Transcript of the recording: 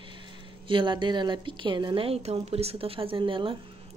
Geladeira, ela é pequena, né? Então, por isso eu tô fazendo ela.